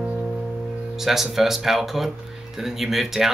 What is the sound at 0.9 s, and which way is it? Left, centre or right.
Speech, centre.